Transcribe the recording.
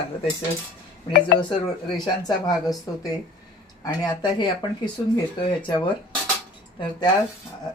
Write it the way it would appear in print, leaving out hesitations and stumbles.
त्याचं म्हणजे जो असं रेषांचा भाग असतो ते. आणि आता हे आपण किसून घेतो ह्याच्यावर. तर त्या.